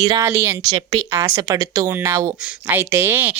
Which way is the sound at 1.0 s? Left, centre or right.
Right.